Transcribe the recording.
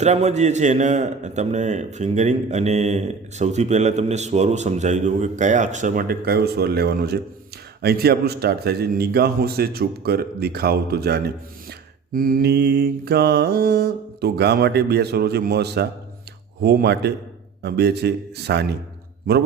અંતરામાં જે છે એના તમને ફિંગરિંગ અને સૌથી પહેલાં તમને સ્વરો સમજાવી દઉં કે કયા અક્ષર માટે કયો સ્વર લેવાનો છે. અહીંથી આપણું સ્ટાર્ટ થાય છે. નિગાહો સે છુપ કર દિખાઓ તો જાને. નિગા, તો ગા માટે બે સ્વરો છે, મ સા. હો માટે બે છે, સાની, બરાબર.